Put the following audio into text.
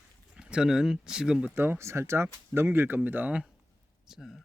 저는 지금부터 살짝 넘길 겁니다. 자.